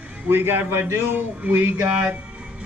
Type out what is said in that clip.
We got Vadu, we got.